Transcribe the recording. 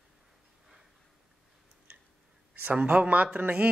संभव मात्र नहीं।